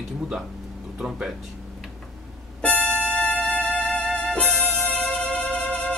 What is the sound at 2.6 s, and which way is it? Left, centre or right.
Music, left.